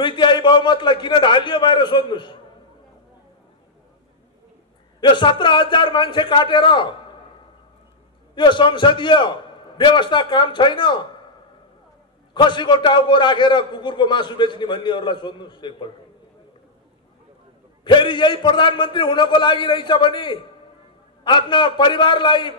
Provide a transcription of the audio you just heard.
दुई तिहाई बहुमतलाई किन ढालियो भनेर सोध्नुहोस्। यो 17,000 मान्छे काटेर यो संसदीय व्यवस्था काम छैन, खसीको टाउको राखेर कुकुरको मासु बेच्ने भन्नेहरूलाई सोध्नुहोस् एकपल्ट। फेरि यही प्रधानमन्त्री हुनको लागि रहेछ भने आफ्ना परिवारलाई।